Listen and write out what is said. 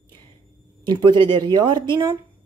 Il potere del riordino.